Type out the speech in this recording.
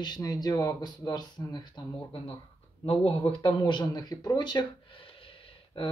Личные дела в государственных там органах, налоговых, таможенных и прочих.